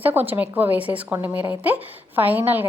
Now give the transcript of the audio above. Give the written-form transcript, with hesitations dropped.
కొంచెం ఎక్కువ వేసేసుకోండి మీరైతే. ఫైనల్గా.